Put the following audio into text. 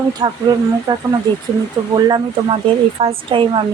আমি ঠাকুরের মুখ এখনও দেখিনি, তো বললামই তোমাদের এই ফার্স্ট টাইম আমি।